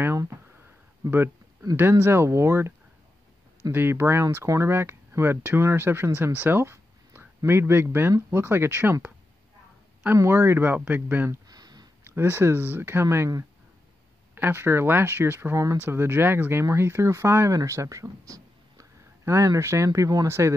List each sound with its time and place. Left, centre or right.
1.8 s speech: right
3.7 s speech: right
10.1 s speech: right
11.4 s a sound: right
12.0 s speech: right
14.3 s speech: right
20.2 s speech: right